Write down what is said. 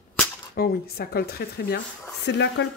Oh oui, ça colle très très bien. C'est de la colle.